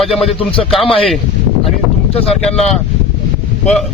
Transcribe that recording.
समाजामध्ये तुमचं काम आहे आणि तुमच्यासारख्यांना.